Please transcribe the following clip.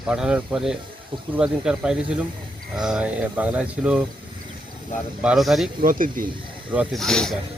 পাঠানোর পরে শুক্রবার দিনকার পাঠিয়েছিলাম, বাংলায় ছিল 12 তারিখ, রথের দিন। রথের দিনকার।